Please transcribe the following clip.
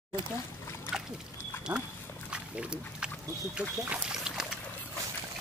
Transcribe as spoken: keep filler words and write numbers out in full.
Huh? Baby.